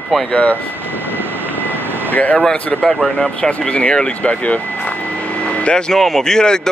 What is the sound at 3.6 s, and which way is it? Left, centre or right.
Speech, left.